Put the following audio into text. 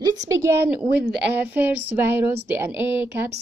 Let's begin with first virus DNA capsid.